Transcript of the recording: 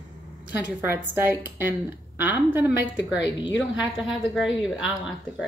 Country fried steak, and I'm going to make the gravy. You don't have to have the gravy, but I like the gravy.